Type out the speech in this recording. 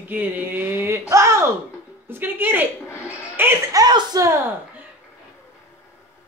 Get it? Oh! Who's gonna get it? It's Elsa!